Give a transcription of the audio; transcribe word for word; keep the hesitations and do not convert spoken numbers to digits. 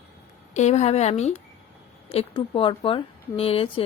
এভাবে আমি একটু পর পর নেড়ে চেড়ে।